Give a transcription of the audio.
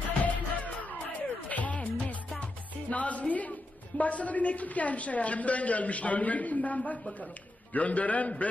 Nazmiye, baksana bir mektup gelmiş hayatım. Kimden gelmiş Nermin? Ay, ne bileyim ben, bak bakalım. Gönderen.